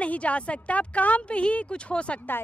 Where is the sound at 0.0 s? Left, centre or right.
Left.